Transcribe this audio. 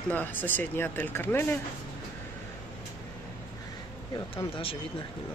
На соседний отель Корнелия. И вот там даже видно немного.